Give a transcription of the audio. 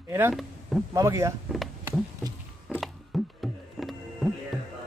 එහෙනම් මම ගියා.